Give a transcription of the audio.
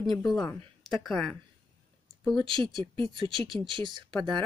Была такая. Получите пиццу Chicken Cheese в подарок.